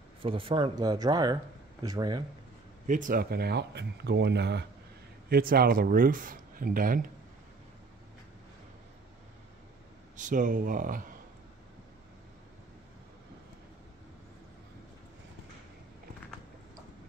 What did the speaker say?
For the dryer is ran. It's up and out and going, it's out of the roof and done. So,